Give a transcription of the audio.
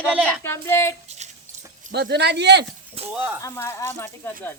લે. કમ્પ્લીટ. બધું ના દઈએ. આ માટી કર દો.